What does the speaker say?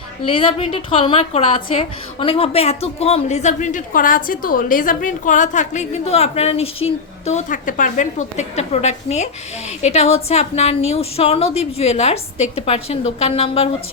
Laser printed hallmark করা আছে। অনেক ভাববে এত কম, লেজার প্রিন্টেড করা আছে তো। লেজার প্রিন্ট করা থাকলেই কিন্তু আপনারা নিশ্চিন্ত থাকতে পারবেন প্রত্যেকটা প্রোডাক্ট নিয়ে। এটা হচ্ছে আপনার নিউ স্বর্ণদ্বীপ জুয়েলার্স, দেখতে পাচ্ছেন দোকান নাম্বার হচ্ছে।